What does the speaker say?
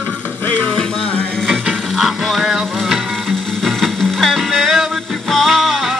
They are mine forever and never to part.